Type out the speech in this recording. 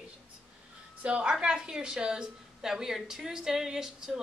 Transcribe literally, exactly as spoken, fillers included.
So our graph here shows that we are two standard deviations to the